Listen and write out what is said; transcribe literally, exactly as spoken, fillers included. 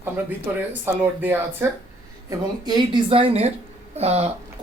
আমরা ভিতরে সালোয়ার দেওয়া আছে এবং এই ডিজাইনের।